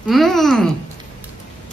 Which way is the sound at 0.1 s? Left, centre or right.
Centre.